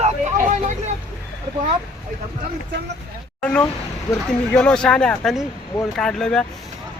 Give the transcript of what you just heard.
मित्रांनो, वरती मी गेलो शहाण्या हाताने बोल काढलं ब्या.